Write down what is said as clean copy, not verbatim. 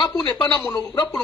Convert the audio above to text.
Pour ne pas na.